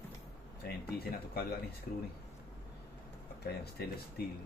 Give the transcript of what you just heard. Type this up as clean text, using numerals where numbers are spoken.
Saya nanti saya nak tukar juga ni skru ni, pakai yang stainless steel.